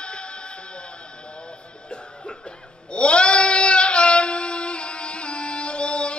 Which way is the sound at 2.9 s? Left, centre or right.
Left.